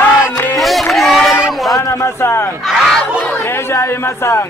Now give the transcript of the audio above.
Wewe kudi ula lumu. Bana masanka. Lejayi masanka.